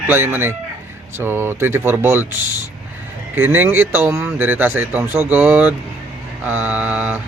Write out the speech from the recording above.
Supply man eh. So 24 volts. Kining itom, dirita sa itom sugod.